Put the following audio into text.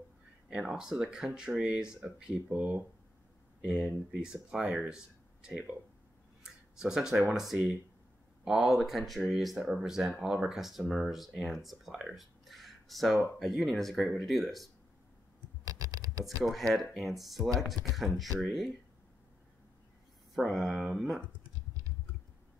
and also the countries of people in the suppliers table. So essentially I want to see all the countries that represent all of our customers and suppliers. So a union is a great way to do this. Let's go ahead and select country from